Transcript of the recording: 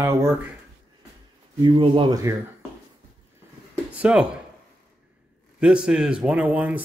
Work, you will love it here. So, this is 101